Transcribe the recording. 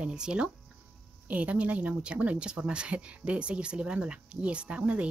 En el cielo. También hay hay muchas formas de seguir celebrándola. Y esta, una de